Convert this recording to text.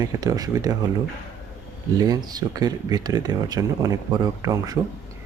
ক্ষেত্রে অসুবিধা হলো লেন্স চোখের ভেতরে দেওয়ার জন্য অনেক বড় একটা অংশ।